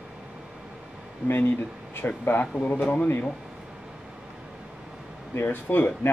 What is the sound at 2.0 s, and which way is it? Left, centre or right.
Speech, left.